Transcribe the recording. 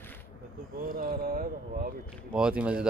बहुत ही मज़ेदार।